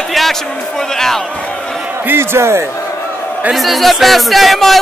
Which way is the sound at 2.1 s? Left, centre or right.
Right.